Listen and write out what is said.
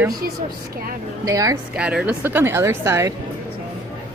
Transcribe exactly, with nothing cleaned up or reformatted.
She's so scattered. They are scattered. Let's look on the other side.